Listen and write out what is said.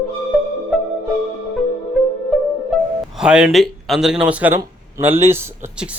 Hi అండి, అందరికీ నమస్కారం. నల్లీస్ చిక్స్.